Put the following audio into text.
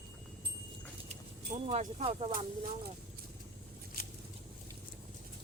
ผมว่าสิเข้าสวรรค์พี่น้องเลย